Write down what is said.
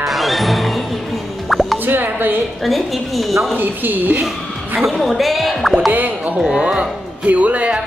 อันนี้ผีผี ชื่ออะไรครับตัวนี้ ตัวนี้ผีผี น้องผีผี อันนี้หมูเด้ง หมูเด้งโอ้โห หิวเลยครับ